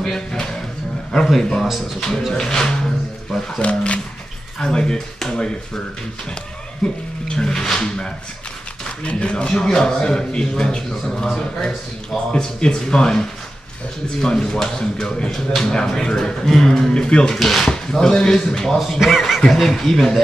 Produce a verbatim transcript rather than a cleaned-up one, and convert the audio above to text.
I don't play any boss though, so it's not too bad. But um, I like it. I like it for the turn of the V MAX. You should be alright if you Uh, eight just run a bench Pokemon. decent amount of decks and boss. It's it's fun. It's fun to watch them go eight and down to three. It feels good. It feels good to me. I think even then.